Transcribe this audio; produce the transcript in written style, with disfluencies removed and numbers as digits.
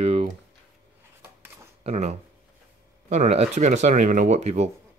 I don't know. To be honest, I don't even know what people